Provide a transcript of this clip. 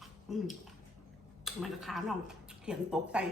มันก็ขาน้องเขียงตกใส่